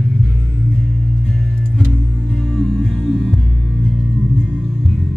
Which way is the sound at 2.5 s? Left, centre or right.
Centre.